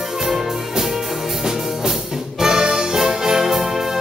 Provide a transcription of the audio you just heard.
(no speech)